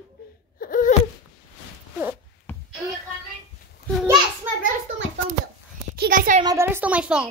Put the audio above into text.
Yes, my brother stole my phone though. Okay, guys, sorry, my brother stole my phone.